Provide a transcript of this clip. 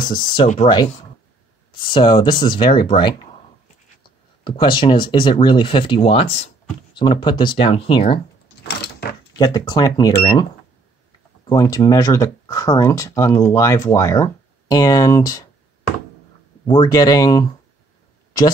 This is so bright. So this is very bright. The question is, is it really 50 watts? So I'm going to put this down here, get the clamp meter in, going to measure the current on the live wire, and we're getting just